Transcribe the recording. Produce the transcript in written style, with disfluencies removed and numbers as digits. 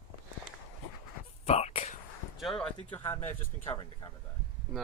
Fuck. Joe, I think your hand may have just been covering the camera there.